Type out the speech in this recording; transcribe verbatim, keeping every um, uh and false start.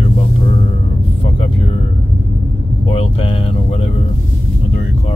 Your bumper, fuck up your oil pan or whatever under your car.